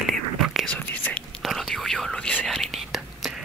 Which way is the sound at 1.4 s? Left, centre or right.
Centre.